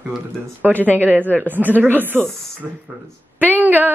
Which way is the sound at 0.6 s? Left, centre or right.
Centre.